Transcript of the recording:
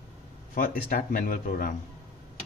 For start manual program.